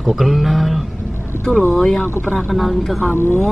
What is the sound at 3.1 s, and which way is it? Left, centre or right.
Speech, left.